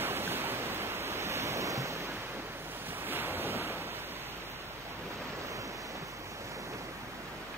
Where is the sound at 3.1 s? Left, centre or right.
Right.